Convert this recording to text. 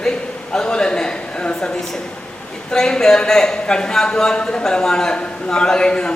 അതുപോലെ തന്നെ സതീശൻ, ഇത്രയും പേരുടെ കഠിനാധ്വാനത്തിന്റെ ഫലമാണ് നാളെ കഴിഞ്ഞ്.